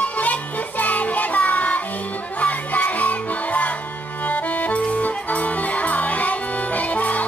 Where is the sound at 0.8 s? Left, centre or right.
Left.